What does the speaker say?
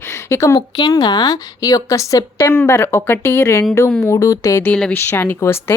ఇక ముఖ్యంగా ఈ యొక్క సెప్టెంబర్ 1, 2, 3 తేదీల విషయానికి వస్తే.